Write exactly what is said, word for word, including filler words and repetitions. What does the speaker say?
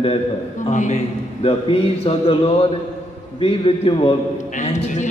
Ever. Amen. The peace of the Lord be with you all. And with.